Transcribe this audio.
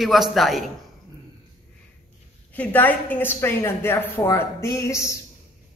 He was dying. He died in Spain, and therefore this